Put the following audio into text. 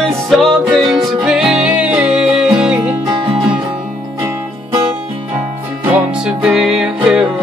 Something to be. If you want to be a hero.